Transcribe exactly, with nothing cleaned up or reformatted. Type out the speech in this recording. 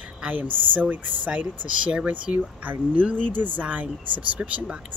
I am so excited to share with you our newly designed subscription box.